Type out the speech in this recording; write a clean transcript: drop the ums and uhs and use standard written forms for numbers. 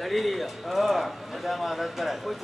મજામાં.